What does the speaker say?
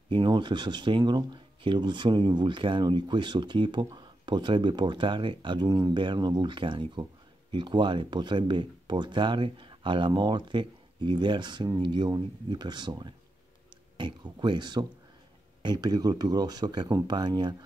Inoltre sostengono che l'eruzione di un vulcano di questo tipo potrebbe portare ad un inverno vulcanico, il quale potrebbe portare alla morte di diversi milioni di persone. Ecco, questo è il pericolo più grosso che accompagna.